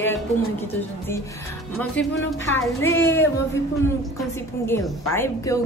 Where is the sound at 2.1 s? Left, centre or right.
Left.